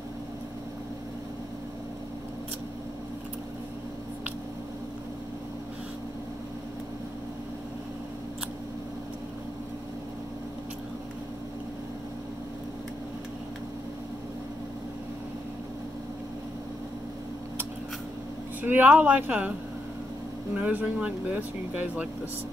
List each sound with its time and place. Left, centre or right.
18.6 s speech: right
20.5 s speech: centre